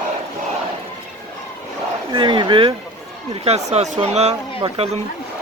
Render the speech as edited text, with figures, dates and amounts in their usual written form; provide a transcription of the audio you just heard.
Dediğim gibi birkaç saat sonra bakalım.